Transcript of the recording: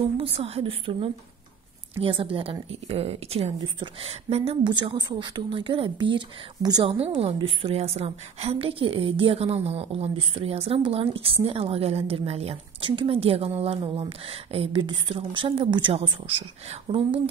Rombun sahə düsturunu yaza bilərəm, iki dənə düstur. Məndən bucağı soruşduğuna görə bir bucaqla olan düsturu yazıram, həm də ki diaqonalla olan düsturu yazıram. Bunların ikisini əlaqələndirməliyəm. Çünki mən diaqonallarla olan bir düstur almışam və bucağı soruşur. Rombun